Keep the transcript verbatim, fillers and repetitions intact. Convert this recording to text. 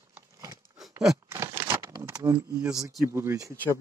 Ха. От вам і язики будуть, хоча б.